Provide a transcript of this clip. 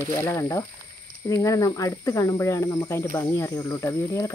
ഇല കണ്ടോ? ഇതിങ്ങനെ അടുത്ത് കാണുമ്പോഴാണ് നമുക്കതിന്റെ ഭംഗി അറിയുള്ളൂ കേട്ടോ. വീഡിയോയിൽ.